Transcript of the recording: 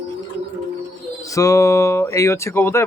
So এই হচ্ছে কবুতর।